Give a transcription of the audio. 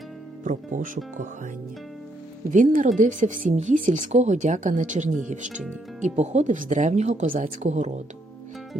про пошук кохання. Він народився в сім'ї сільського дяка на Чернігівщині і походив з древнього козацького роду.